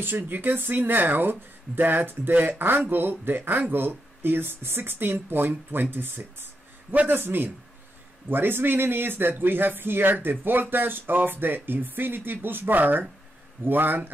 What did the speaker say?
You can see now that the angle is 16.26. What does it mean? What is meaning is that we have here the voltage of the infinity busbar, 1.